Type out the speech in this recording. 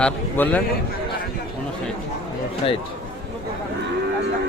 আর বললেন? 59। 59।